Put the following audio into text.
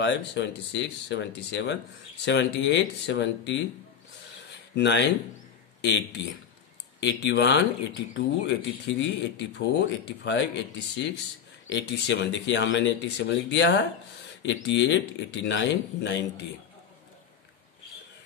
76, 77, 78, 79, 80, 81, 82, 83, 84, 85, 86, 87। देखिए यहाँ मैंने 87 लिख दिया है। 88, 89, 90।